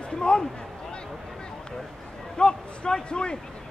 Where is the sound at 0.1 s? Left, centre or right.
Left.